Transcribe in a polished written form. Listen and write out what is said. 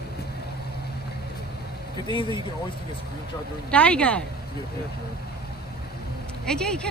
Good thing is that you can always take a screenshot during the tiger. To get a picture. এই যে।